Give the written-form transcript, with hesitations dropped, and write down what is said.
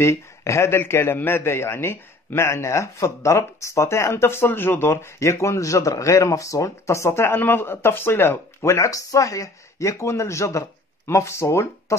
هذا الكلام ماذا يعني؟ معناه في الضرب تستطيع أن تفصل الجذور، يكون الجذر غير مفصول تستطيع أن تفصله، والعكس صحيح، يكون الجذر مفصول.